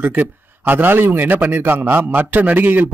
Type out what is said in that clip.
இருக்கு. அதனால இவங்க என்ன பண்ணிருக்காங்கன்னா, மற்ற நடிகைகள்